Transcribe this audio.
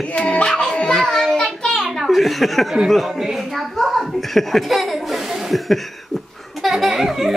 Blow out the candle. Now blow out the candle. Thank you.